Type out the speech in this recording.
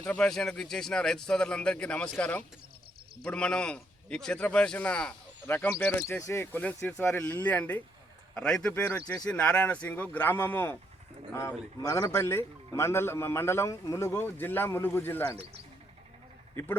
క్షేత్ర పరిశీలనకు ఇచ్చేసిన రైతు సోదరులందరికీ నమస్కారం. ఇప్పుడు మనం ఈ క్షేత్ర పరిశీలన రకం పేరు వచ్చేసి కొలిన్ సీడ్స్ వారి లిల్లీ అండి. రైతు పేరు వచ్చేసి నారాయణ సింగ్, గ్రామము మదనపల్లి, మండలం ములుగు జిల్లా, ములుగు జిల్లా అండి. ఇప్పుడు.